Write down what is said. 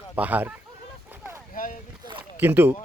পাহাড়, কিন্তু।